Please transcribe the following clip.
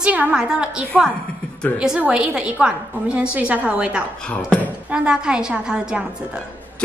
竟然买到了一罐，对，也是唯一的一罐。我们先试一下它的味道。好的，让大家看一下它是这样子的。